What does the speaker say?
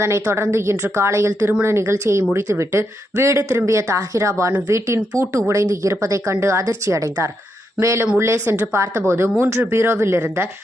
அதனைத் தொடர்ந்து இன்று காலையில் திருமண நிகழ்ச்சியை முடித்துவிட்டு வீடு திரும்பிய தாஹிரா பானு வீட்டின் பூட்டு உடைந்து இருப்பதைக் கண்டு அதிர்ச்சி அடைந்தார். மேலும் உள்ளே சென்று பார்த்தபோது 3 பீரோவில் இருந்த